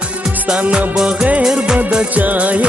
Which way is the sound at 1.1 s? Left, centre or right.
Right.